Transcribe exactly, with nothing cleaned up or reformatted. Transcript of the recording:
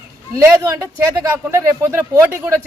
లేదు అంటే చేత కాకుండా రేపు పొద్దున పోటీ కూడా.